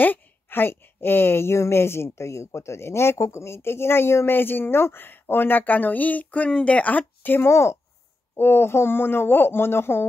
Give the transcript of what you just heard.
はい、有名人ということでね、国民的な有名人のお仲のいいくんであっても、本物を、モノ本。